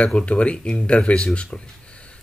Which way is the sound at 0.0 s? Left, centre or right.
Left.